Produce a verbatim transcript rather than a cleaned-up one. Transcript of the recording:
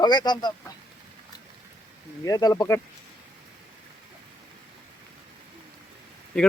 Okay, थांब थांब, घे त्याला पकड. इकडे.